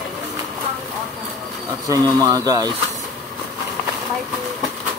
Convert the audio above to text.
At sa inyo mga guys.